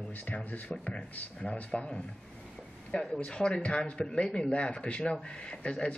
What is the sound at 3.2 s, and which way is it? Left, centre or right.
Speech, centre.